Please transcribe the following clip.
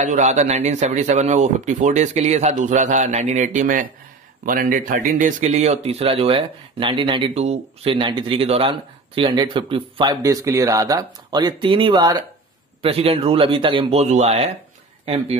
जो रहा था 1977 में वो 54 डेज के लिए था, दूसरा था 1980 में 113 डेज के लिए और तीसरा जो है 1992 से 93 के दौरान 355 डेज के लिए रहा था। और ये तीन ही बार प्रेसिडेंट रूल अभी तक इम्पोज हुआ है एमपी।